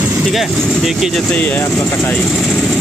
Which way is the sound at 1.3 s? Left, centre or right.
Centre.